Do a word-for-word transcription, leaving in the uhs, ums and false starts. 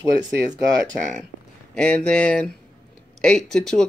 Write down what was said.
What it says, God time. And then eight to two.